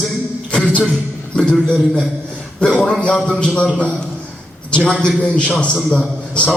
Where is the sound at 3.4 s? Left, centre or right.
Centre.